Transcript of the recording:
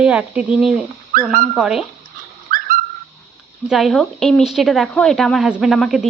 একটি দিনই প্রণাম করে। যাই হোক, এই মিষ্টিটা দেখো, এটা আমার হাজব্যান্ড আমাকে।